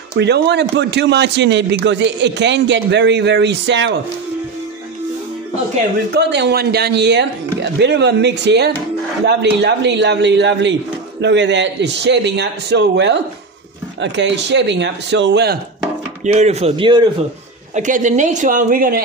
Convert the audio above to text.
We don't want to put too much in it because it can get very, very sour. Okay, we've got that one done here. A bit of a mix here. Lovely, lovely, lovely, lovely. Look at that. It's shaping up so well. Okay, it's shaping up so well. Beautiful, beautiful. Okay, the next one we're going to